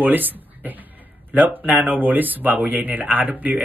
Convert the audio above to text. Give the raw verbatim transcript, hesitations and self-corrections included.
Polish. Đây, lớp nano polish và bộ dây này là a vê.